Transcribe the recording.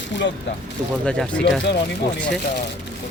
সুবলদা জার্সিটা পরছে।